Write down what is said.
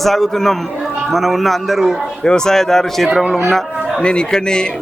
సాగుతున్నాం. మనం ఉన్న అందరూ వ్యవసాయదారు క్షేత్రంలో ఉన్న నేను ఇక్కడనే.